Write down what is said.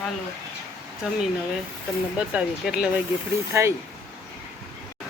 હાલો, જમીન હવે તમને બતાવીએ કેટલા વાગે ફ્રી થાય.